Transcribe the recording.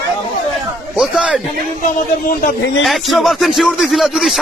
হোসেন, কিন্তু আমাদের মনটা ভেঙে 100% শিওর দিছিল যদি।